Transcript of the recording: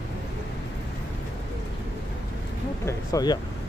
Okay, so yeah.